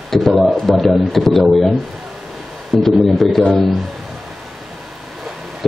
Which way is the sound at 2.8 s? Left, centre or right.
Centre.